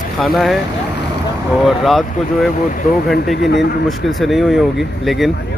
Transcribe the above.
खाना है और रात को जो है वो 2 घंटे की नींद भी मुश्किल से नहीं हुई होगी, लेकिन।